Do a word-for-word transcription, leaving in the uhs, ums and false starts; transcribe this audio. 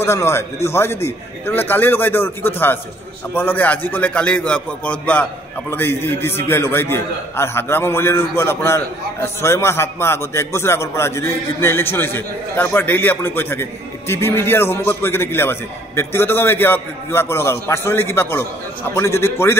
কথা নহয়। যদি হয় যদি তেনেহ'লে কালি লগাই দিয়ক, কি কথা আছে? আপোনালোকে আজি ক'লে কালি ক'ত বা আপোনালোকে E D C B I লগাই দিয়ে। আৰু হাগ্ৰামা মহিলাৰ ওপৰত আপোনাৰ ছয় মাহ সাত মাহ আগতে, এক বছৰ আগৰ পৰা যদি যিদিনা ইলেকশ্যন হৈছে তাৰ পৰা ডেইলি আপুনি কৈ থাকে। টিভি মিডিয়াৰ সন্মুখত কৈ কিনে কি লাভ আছে? ব্যক্তিগতভাৱে কিবা কিবা কৰক আৰু পাৰ্চনেলি কিবা কৰক। আপুনি যদি কৰি।